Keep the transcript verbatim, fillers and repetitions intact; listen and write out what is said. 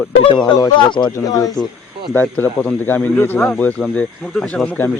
যেটা ভালো হয় সেটা করার জন্য, যেহেতু দায়িত্বটা প্রথম থেকে আমি নিয়েছিলাম, বলেছিলাম যে আশফাজকে আমি।